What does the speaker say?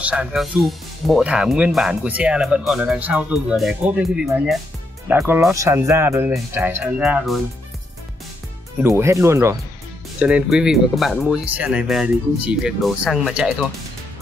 Sàn cao su, bộ thảm nguyên bản của xe là vẫn còn ở đằng sau, tôi vừa để cốp đấy quý vị bạn nhé. Đã có lót sàn da rồi này, trải sàn da rồi, đủ hết luôn rồi. Cho nên quý vị và các bạn mua chiếc xe này về thì cũng chỉ việc đổ xăng mà chạy thôi.